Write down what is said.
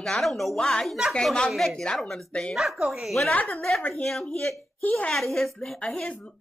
Now, I don't know why. He just came out naked. I don't understand. Knucklehead. When I delivered him, he had his